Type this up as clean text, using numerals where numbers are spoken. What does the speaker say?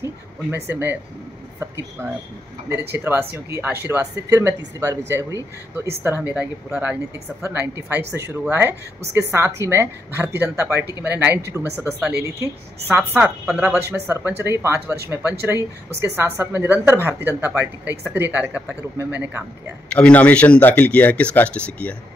थी, उनमें से मैं सबकी मेरे क्षेत्रवासियों की आशीर्वाद से फिर मैं तीसरी बार विजय हुई। तो इस तरह मेरा ये पूरा राजनीतिक सफ़र 95 से शुरू हुआ है। उसके साथ ही मैं भारतीय जनता पार्टी की मैंने 92 में सदस्यता ले ली थी। साथ साथ 15 वर्ष में सरपंच रही, 5 वर्ष में पंच रही। उसके साथ साथ मैं निरंतर भारतीय जनता पार्टी का एक सक्रिय कार्यकर्ता के रूप में मैंने काम किया है। अभी नॉमिनेशन दाखिल किया है, किस कास्ट से किया है?